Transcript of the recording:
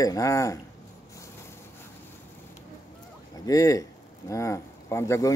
Nah. Lagi. Nah, farm jagung.